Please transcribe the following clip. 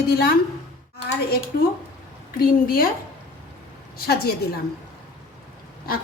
দিলাম আর একটু ক্রিম দিয়ে সাজিয়ে দিলাম।